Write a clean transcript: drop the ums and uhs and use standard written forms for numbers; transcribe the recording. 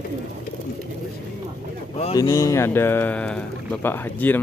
Ini ada Bapak Haji.